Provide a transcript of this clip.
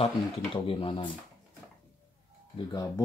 Mungkin atau gimana nih. Digabung.